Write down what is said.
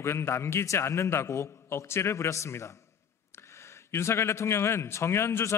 남기지 않는다고 억지를 부렸습니다. 윤석열 대통령은 정연주 전